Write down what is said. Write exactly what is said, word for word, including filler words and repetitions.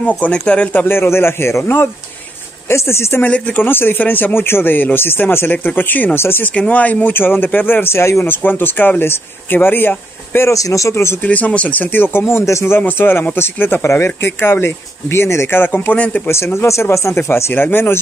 Cómo conectar el tablero de la Hero. No, este sistema eléctrico no se diferencia mucho de los sistemas eléctricos chinos, así es que no hay mucho a donde perderse, hay unos cuantos cables que varía, pero si nosotros utilizamos el sentido común, desnudamos toda la motocicleta para ver qué cable viene de cada componente, pues se nos va a hacer bastante fácil. Al menos.